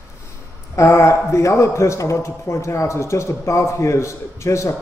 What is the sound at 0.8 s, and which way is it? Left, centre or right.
A man's voice, left.